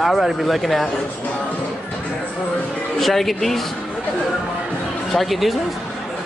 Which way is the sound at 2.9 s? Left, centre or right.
Centre.